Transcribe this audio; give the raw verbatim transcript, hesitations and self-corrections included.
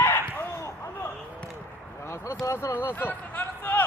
야, 살았어, 살았어, 살았어.